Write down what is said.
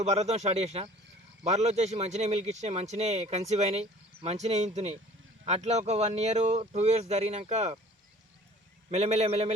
బర్రెతో start చేసిన. బర్రెలు వచ్చేసి మంచిగా మిల్క్ ఇచ్చినాయి, మంచిగా కన్సీవ్ అయినాయి, మంచిగా ఈనుతున్నాయి. అట్లా ఒక 1 ఇయర్ 2 ఇయర్స్ జరిగినాక మెల్లమెల్ల మెల్లమెల్ల.